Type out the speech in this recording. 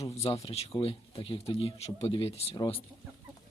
Завтра чи коли, так як тоді, щоб подивитись рост.